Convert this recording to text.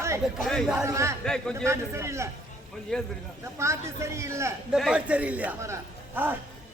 அப்படியே கிளம்பி ஆடி. டேய், கொஞ்சம் ஏந்திருங்க. சரியில்லை. கொஞ்சம் ஏந்திருங்க. இந்த பாட்டு சரியில்லை. இந்த பாட்டு சரியில்லையா? ஆ.